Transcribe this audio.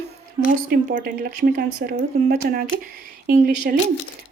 Most important. Lakshmikant sir ಅವರು ತುಂಬ ಚೆನ್ನಾಗಿ ಇಂಗ್ಲೀಷಲ್ಲಿ.